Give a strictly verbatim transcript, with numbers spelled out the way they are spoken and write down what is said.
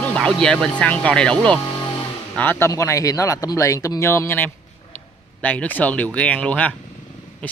Bảo vệ bình xăng còn đầy đủ luôn. Đó, tôm con này thì nó là tôm liền, tôm nhôm nha anh em. Đây nước sơn đều gan luôn ha. Nước